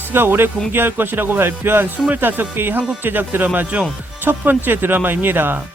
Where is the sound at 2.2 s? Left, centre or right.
Right.